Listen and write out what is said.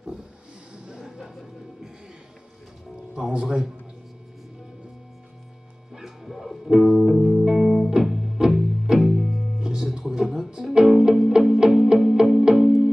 Pas en vrai. J'essaie de trouver la note.